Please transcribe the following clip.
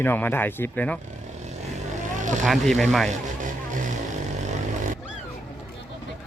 พี่น้องมาถ่ายคลิปเลยเนาะ สถานที่ใหม่ๆ